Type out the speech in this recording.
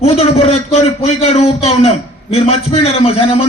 కూతుడు బుర్ర ఎత్తుకొని పొయ్యి కాడు ఊపుతా ఉన్నాం. మీరు మర్చిపోయినారమ్మా చాలా మంది.